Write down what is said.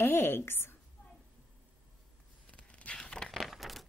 Eggs.